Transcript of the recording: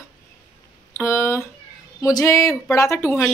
मुझे पड़ा था 200।